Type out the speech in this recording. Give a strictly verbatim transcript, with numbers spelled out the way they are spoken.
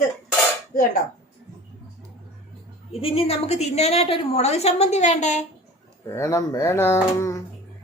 ഇത് കണ്ടോ? ഇതിനി നമുക്ക് തിന്നാനായിട്ടൊരു മുളക് ചമ്മന്തി വേണ്ടേ? വേണം വേണം.